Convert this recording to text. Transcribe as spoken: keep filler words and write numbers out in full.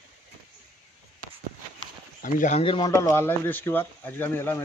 আমি Jahangir Mondal, wild life rescuer. আজকে আমি এলাম।